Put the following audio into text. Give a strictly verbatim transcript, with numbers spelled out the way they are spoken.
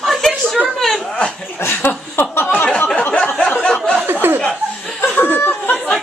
Oh, yeah, Sherman.